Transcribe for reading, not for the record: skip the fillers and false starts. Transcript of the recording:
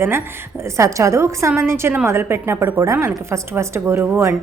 ఏదైనా చదువుకు సంబంధించిన మొదలుపెట్టినప్పుడు కూడా మనకి ఫస్ట్ గురువు అంటే.